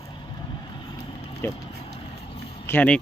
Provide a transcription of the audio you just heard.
จบ แค่นี้